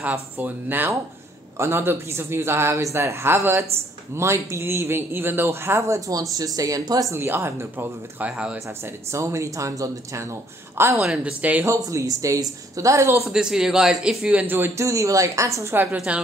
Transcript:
Have for now. Another piece of news I have is that Havertz might be leaving, even though Havertz wants to stay, and personally I have no problem with Kai Havertz. I've said it so many times on the channel. I want him to stay. Hopefully he stays. So that is all for this video, guys. If you enjoyed, do leave a like and subscribe to the channel.